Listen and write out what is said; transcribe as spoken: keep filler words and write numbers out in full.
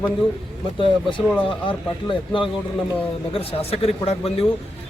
ಬಂದೆವು ಮತ್ತು ಬಸವನಗೌಡ ಆರ್ ಪಾಟೀಲ್ ಯತ್ನಾಳಗೌಡರು ನಮ್ಮ ನಗರ ಶಾಸಕರಿಗೆ ಕೊಡಕ್ಕೆ ಬಂದೆವು.